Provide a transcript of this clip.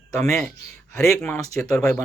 તમે હરેક માણસ ચૈતરભાઈ.